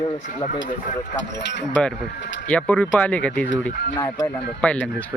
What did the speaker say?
व्यवस्थितला बैल आहे सूरज कांबळे यांचा. बर बर यापूर्वी पाहिले का ती जोडी? नाही, पहिल्यांदा. पहिल्यांदाच.